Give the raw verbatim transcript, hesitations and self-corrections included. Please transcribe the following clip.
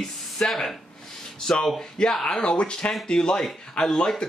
Seven. So yeah, I don't know, which tank do you like? I like the